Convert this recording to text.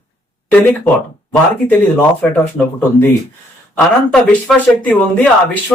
తెలియకపోవటం. వారికి తెలియదు law of attraction ఒకటి ఉంది, అనంత విశ్వశక్తి ఉంది. ఆ విశ్వ